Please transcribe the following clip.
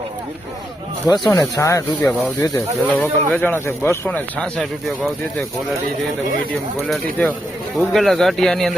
266 રૂપિયા ભાવ થયો છે. પેલો વકલ વેચાણો છે, 266 રૂપિયા ભાવ થયો છે. ક્વોલિટી જોઈએ તો મીડિયમ ક્વોલિટી છે. ઉગેલા ગાંઠિયાની અંદર.